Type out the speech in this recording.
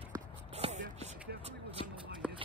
It definitely was on the line.